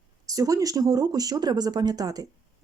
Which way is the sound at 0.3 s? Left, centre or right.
Right.